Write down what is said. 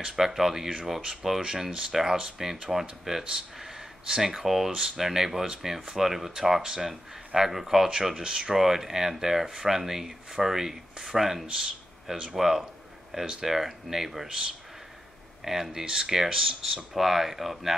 Expect all the usual explosions, their houses being torn to bits, sinkholes, their neighborhoods being flooded with toxin, agriculture destroyed, and their friendly, furry friends as well as their neighbors, and the scarce supply of